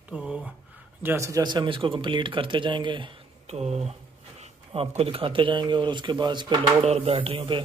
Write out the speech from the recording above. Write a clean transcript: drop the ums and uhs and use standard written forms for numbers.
तो जैसे जैसे हम इसको कंप्लीट करते जाएंगे तो आपको दिखाते जाएंगे और उसके बाद इस पर लोड और बैटरियों पे।